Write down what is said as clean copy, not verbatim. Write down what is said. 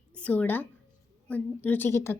Soda, ಒಂದು ರುಚಿಗೆ ತಕ್ಕ.